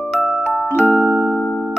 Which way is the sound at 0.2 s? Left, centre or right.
Centre.